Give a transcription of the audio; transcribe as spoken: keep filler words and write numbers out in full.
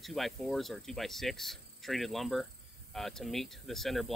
two by fours or two by six treated lumber uh, to meet the cinder block.